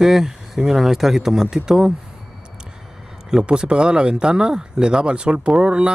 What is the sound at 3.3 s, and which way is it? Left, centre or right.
Speech, centre.